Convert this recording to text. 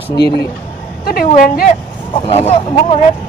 Sendiri. Itu di UNJ waktu itu gue ngeliat.